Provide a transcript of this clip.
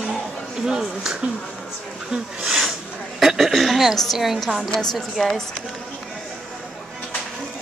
I'm gonna have a staring contest with you guys.